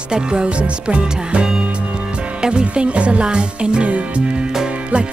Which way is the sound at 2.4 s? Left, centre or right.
Right.